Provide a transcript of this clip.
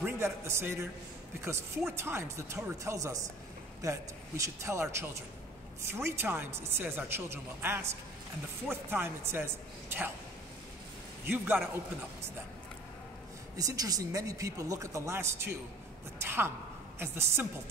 Bring that at the Seder, because 4 times the Torah tells us that we should tell our children. 3 times it says our children will ask, and the 4th time it says tell. You've got to open up to them. It's interesting, many people look at the last two, the tam, as the simple.